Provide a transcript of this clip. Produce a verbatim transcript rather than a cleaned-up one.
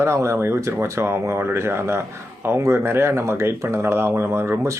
அவங்கள நம்ம யோசிச்சிருப்போம். ஸோ அவங்க அவங்களுடைய அந்த அவங்க நிறையா நம்ம கைட் பண்ணதுனால தான் அவங்க நம்ம ரொம்ப.